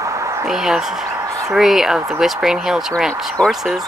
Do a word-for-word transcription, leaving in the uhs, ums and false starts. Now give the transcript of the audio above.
We have three of the Whispering Hills Ranch horses.